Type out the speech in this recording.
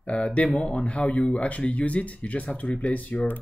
demo on how you actually use it. You just have to replace your